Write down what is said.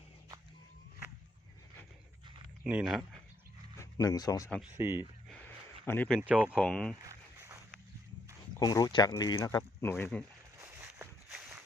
นี่นะ1 2 3 4อันนี้เป็นจอของ คงรู้จักดีนะครับ หน่วยนี้